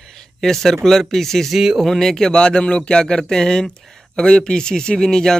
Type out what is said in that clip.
ये circular PCC होने के बाद हम लोग क्या करते हैं, अगर ये पीसीसी भी नहीं जान।